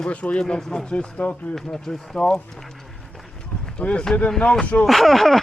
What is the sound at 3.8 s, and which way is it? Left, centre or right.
Speech, left.